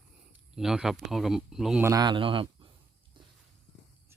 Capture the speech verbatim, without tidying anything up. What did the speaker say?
เนาะครับเขาก็ลงมาหน้าแล้วเนาะครับ